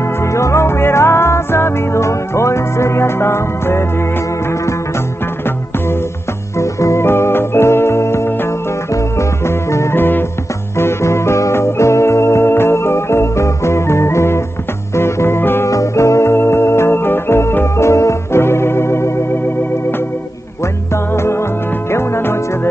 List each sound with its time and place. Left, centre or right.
0.2 s music: left
6.6 s music: left
9.5 s music: left
15.7 s music: left
20.9 s music: left